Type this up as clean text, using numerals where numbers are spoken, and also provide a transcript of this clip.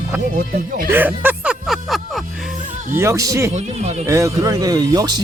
뭐 어떻게? 역시. 거짓말을. 예, 그러니까 역시.